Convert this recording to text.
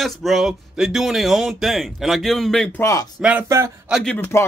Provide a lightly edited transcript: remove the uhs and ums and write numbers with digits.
Bro. They doing their own thing. And I give them big props. Matter of fact, I give it props.